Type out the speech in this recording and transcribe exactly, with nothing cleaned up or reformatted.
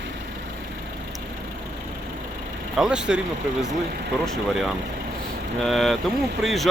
Але ж все рівно привезли хороший варіант. Е, тому приїжджайте.